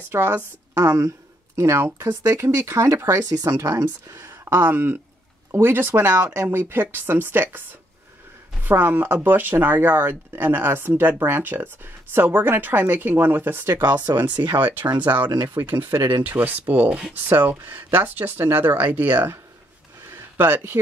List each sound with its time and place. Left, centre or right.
0.1 s speech: right
0.7 s speech: right
4.2 s speech: right
8.6 s speech: right
14.1 s speech: right
14.5 s speech: right
15.2 s speech: right
15.5 s speech: right
20.3 s speech: right